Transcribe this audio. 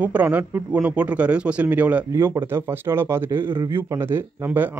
சூப்பரான ட்வீட் ஒன்று போட்டிருக்காரு சோசியல் மீடியாவில். லியோ படத்தை ஃபர்ஸ்ட் ஆளாக பார்த்துட்டு ரிவ்யூ பண்ணது நம்ம.